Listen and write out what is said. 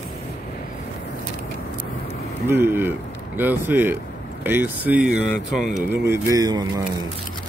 Look at it. That's it. AC and Antonio. Let me tell my name.